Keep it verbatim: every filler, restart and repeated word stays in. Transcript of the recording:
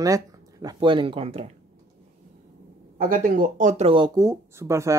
Las pueden encontrar. Acá tengo otro Goku Super Saiyan.